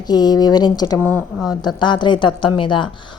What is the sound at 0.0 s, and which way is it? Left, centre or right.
A woman's voice, centre.